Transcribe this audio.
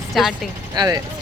Starting. അതെ.